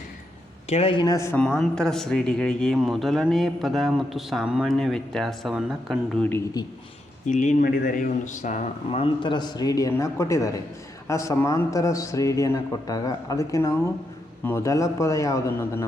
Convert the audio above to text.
ಕೆಳಗಿನ ಸಮಾಂತರ ಶ್ರೇಣಿಗಳಿಗೆ ಮೊದಲನೇ ಪದ ಮತ್ತು ಸಾಮಾನ್ಯ ವ್ಯತ್ಯಾಸವನ್ನು ಕಂಡುಹಿಡಿಯಿರಿ. ಇಲ್ಲಿ ಏನು ಮಾಡಿದ್ದಾರೆ? ಒಂದು ಸಮಾಂತರ ಶ್ರೇಣಿಯನ್ನು ಕೊಟ್ಟಿದ್ದಾರೆ. ಆ ಸಮಾಂತರ ಶ್ರೇಣಿಯನ್ನು ಕೊಟ್ಟಾಗ ಅದಕ್ಕೆ ನಾವು ಮೊದಲ ಪದ ಯಾವುದು ಅನ್ನೋದನ್ನು.